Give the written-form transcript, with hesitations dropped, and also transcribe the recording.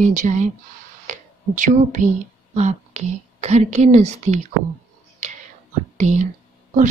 जाएं जो भी आपके घर के नज़दीक हो और तेल और।